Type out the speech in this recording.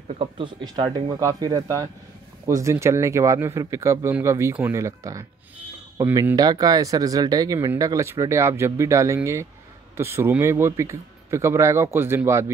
Pickup तो starting में काफ़ी रहता है, कुछ दिन चलने के बाद में फिर पिकअप उनका वीक होने लगता है। और मिंडा का ऐसा रिजल्ट है कि मिंडा क्लच प्लेटें आप जब भी डालेंगे तो शुरू में वो पिकअप रहेगा और कुछ दिन बाद भी।